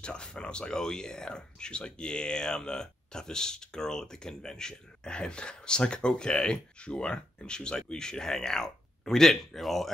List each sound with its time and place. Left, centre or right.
0.0 s speech: centre